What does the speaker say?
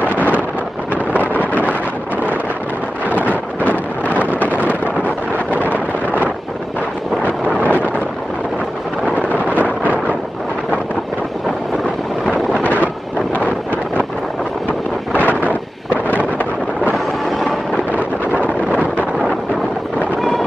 (no speech)